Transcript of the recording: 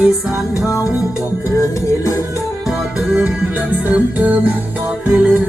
อีสานเฮาบ่เคยลืม ต่อเติมและเสริมเติมบ่เคยลืม